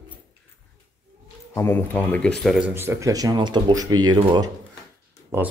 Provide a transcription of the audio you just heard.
Hamam otağını da göstərəcəm sizə. Pilləkənin altında boş bir yeri var.